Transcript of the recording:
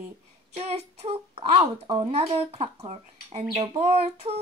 Joyce took out another cracker and the ball.